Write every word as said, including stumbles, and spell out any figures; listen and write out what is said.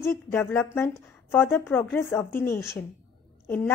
Development for the progress of the nation. In